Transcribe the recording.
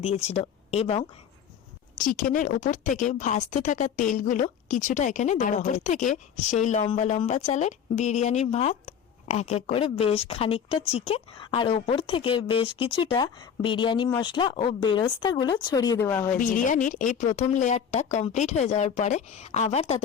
দিয়েছিল এবং চিকেনের ওপর থেকে ভাসতে থাকা তেলগুলো কিছুটা এখানে দেওয়া হয়েছে। থেকে সেই লম্বা লম্বা চালের বিরিয়ানির ভাত, এক এক করে বেশ খানিকটা চিকেন আর ওপর থেকে বেশ কিছুটা বিরিয়ানি মশলা ও বেরেস্তাগুলো ছড়িয়ে দেওয়া হয়েছে। বিরিয়ানির এই প্রথম লেয়ারটা কমপ্লিট হয়ে যাওয়ার পরে আবার তাতে